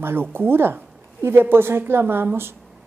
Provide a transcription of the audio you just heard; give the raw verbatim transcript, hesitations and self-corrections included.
Uma loucura. E depois reclamamos.